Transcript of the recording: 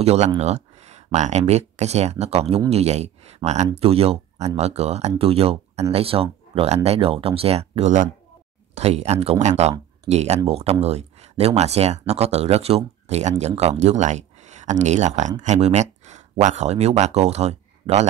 Vô lăng nữa. Mà em biết cái xe nó còn nhúng như vậy mà anh chui vô, anh mở cửa, anh chui vô, anh lấy son, rồi anh lấy đồ trong xe đưa lên thì anh cũng an toàn, vì anh buộc trong người. Nếu mà xe nó có tự rớt xuống thì anh vẫn còn dướng lại. Anh nghĩ là khoảng 20 mét qua khỏi miếu Ba Cô thôi. Đó là.